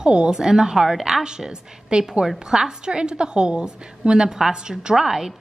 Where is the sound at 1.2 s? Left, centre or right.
Centre.